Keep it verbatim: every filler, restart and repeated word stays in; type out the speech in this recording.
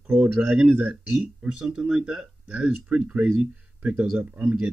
Coral Dragon is at eight or something like that. That is pretty crazy. Pick those up. Armageddon.